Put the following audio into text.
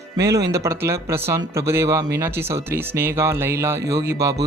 மேலும் இந்த படத்தில் பிரசாந்த், பிரபுதேவா, மீனாட்சி சௌத்ரி, ஸ்னேகா, லைலா, யோகி பாபு,